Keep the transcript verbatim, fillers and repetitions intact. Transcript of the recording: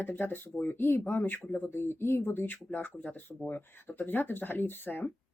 Взяти з собою і баночку для води, і водичку, пляшку взяти з собою. Тобто взяти взагалі все.